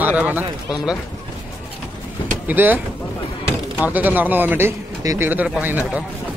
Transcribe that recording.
ആരാണ്? അപ്പോൾ നമ്മൾ ഇത് ആൾക്കൊക്കെ നടന്നു പോകാൻ വേണ്ടി തീരത്തോടെ പണിയുന്നത് കേട്ടോ.